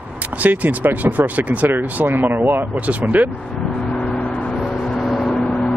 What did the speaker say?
Safety inspection for us to consider selling them on our lot, which this one did.